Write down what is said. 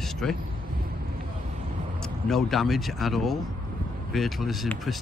History. No damage at all. Vehicle is in pristine.